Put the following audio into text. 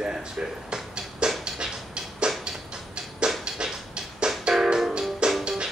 Dance, baby.